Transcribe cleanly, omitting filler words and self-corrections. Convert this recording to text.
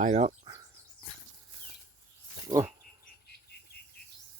ายแล้ว โอ้